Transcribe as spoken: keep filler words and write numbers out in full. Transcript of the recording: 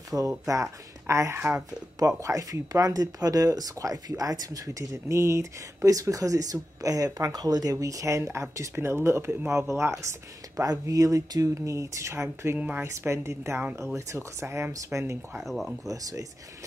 That I have bought quite a few branded products, quite a few items we didn't need, but it's because it's a uh, bank holiday weekend, I've just been a little bit more relaxed. But I really do need to try and bring my spending down a little because I am spending quite a lot on groceries.